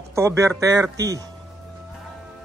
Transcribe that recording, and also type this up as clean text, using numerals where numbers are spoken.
October 30.